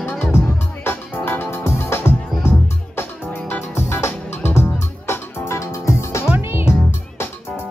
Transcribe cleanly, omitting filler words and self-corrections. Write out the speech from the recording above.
Moni.